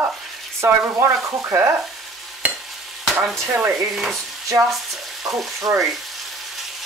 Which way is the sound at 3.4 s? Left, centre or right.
Right.